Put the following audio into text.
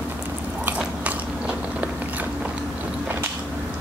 (no speech)